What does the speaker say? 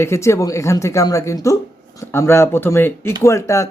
রেখেছি এবং এখান থেকে আমরা প্রথমে ইকুয়ালটা।